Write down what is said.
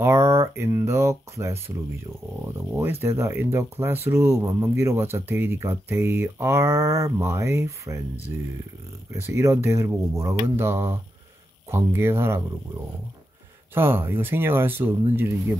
Are in the classroom이죠. The boys that are in the classroom. 안만 길어봤자 they니까 they are my friends. 그래서 이런 that을 보고 뭐라 그런다? 관계사라 그러고요. 자, 이거 생략할 수 없는지는 이게.